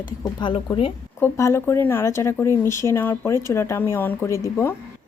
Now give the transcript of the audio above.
খুব ভালো করে নাড়াচাড়া করে মিশিয়ে নেওয়ার পরে চুলাটা আমি অন করে দিব।